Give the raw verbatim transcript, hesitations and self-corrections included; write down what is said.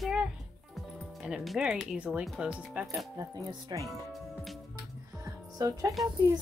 Here, and it very easily closes back up. Nothing is strained. So check out these.